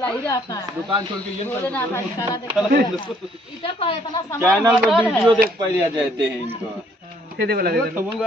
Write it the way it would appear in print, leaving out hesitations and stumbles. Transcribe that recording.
दुकान छोड़ के ये चैनल पर वीडियो देख पाई जाते हैं इनको। दे वाला।